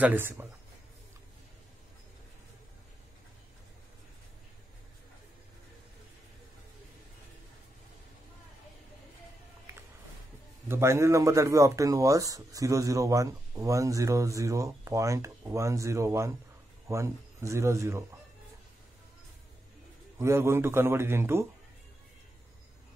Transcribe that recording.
Hexadecimal. The binary number that we obtained was 001 100.101 100. We are going to convert it into